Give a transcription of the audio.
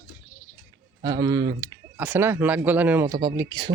আছে না নাক গলানোর মতো পাবলিক কিছু।